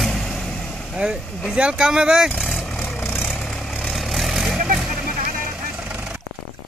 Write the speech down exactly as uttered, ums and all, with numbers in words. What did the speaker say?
अरे डीजल कम है भाई।